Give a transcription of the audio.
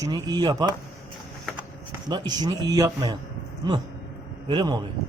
İşini iyi yapan da işini iyi yapmayan mı? Öyle mi oluyor?